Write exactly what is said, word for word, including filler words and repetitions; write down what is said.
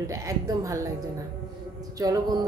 একদম ভালো লাগছে না। চলো বন্ধু।